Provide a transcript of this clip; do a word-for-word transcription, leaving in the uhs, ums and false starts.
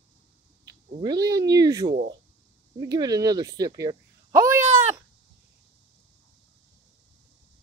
Really unusual. Let me give it another sip here. Hurry up!